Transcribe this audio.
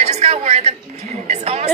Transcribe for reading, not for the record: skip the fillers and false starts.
I just got word that it's almost.